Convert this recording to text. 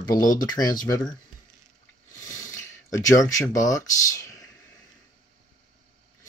Below the transmitter, a junction box.